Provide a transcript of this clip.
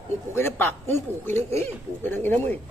Ang puki na pa. Ang puki ng ina mo eh.